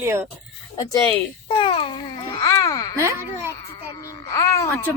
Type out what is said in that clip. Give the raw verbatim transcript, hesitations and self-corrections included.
അച്ഛായി. അച്ഛൻ.